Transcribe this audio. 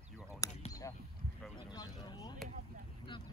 You are all good. Yeah. Probably nowhere near that.